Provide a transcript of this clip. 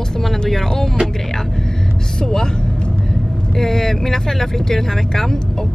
Måste man ändå göra om och greja. Så mina föräldrar flyttar ju den här veckan och